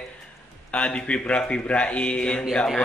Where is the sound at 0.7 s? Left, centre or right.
Centre.